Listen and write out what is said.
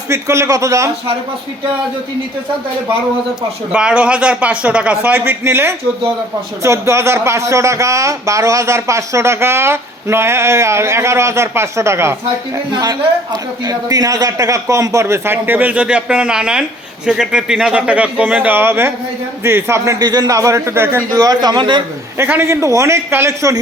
Fit করলে কত দাম? আর 5.5 ফিটটা যদি নিতে চান তাহলে 12,500 টাকা। 12,500 টাকা। 6 ফিট নিলে? 14,500 টাকা। 14,500 টাকা, 12,500 টাকা, 11,500 টাকা। সাইড টেবিল না নিলে আপনার 3,000। 3,000 টাকা কম পড়বে। সাইড টেবিল যদি আপনারা না নেন, সেক্ষেত্রে 3,000 টাকা কমে দেওয়া হবে। জি, সামনের ডিজাইনটা আবার একটু দেখেন ভিউয়ার্স। আমাদের এখানে কিন্তু অনেক কালেকশন।